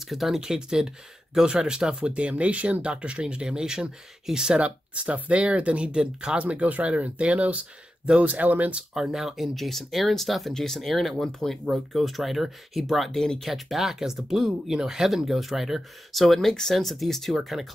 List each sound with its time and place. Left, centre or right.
0.0 s speech: centre
4.6 s speech: right
6.4 s speech: right
8.9 s speech: centre